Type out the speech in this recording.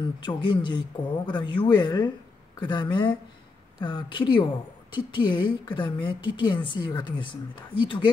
쪽이 이제 있고, 그 다음에 UL, 그 다음에 키리오, TTA, 그 다음에 DTNC 같은 게 있습니다. 이 두 개.